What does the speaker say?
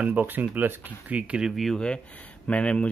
Unboxing plus की quick review है।